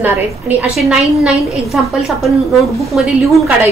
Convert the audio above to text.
आहेत आणि असे 9 9 एक्झाम्पल्स आपण नोटबुकमध्ये लिहून काढायचे.